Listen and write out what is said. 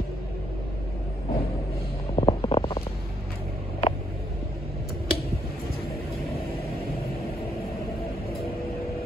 (no speech)